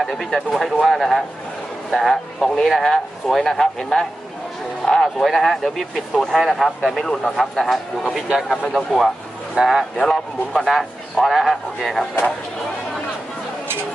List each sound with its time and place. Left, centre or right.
0.0 s a man's voice: centre
2.4 s speech: centre
5.2 s a man's voice: centre
7.0 s a man's voice: centre
9.6 s speech: centre
10.0 s a man's voice: centre